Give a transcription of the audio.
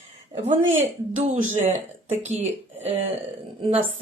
Вони дуже такі.